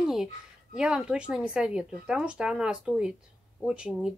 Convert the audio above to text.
Я вам точно не советую, потому что она стоит очень